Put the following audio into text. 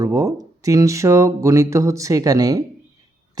করব 300 গুণিত হচ্ছে এখানে।